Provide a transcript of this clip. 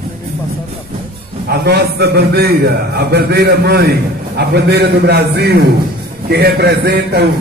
A nossa bandeira, a bandeira mãe, a bandeira do Brasil, que representa o